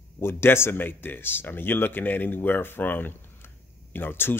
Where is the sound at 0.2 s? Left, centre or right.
Left.